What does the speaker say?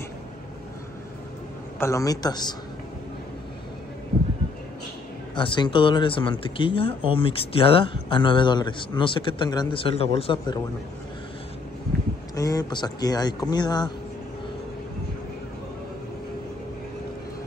Palomitas a $5 de mantequilla o mixteada a $9. No sé qué tan grande es la bolsa, pero bueno. Y pues aquí hay comida.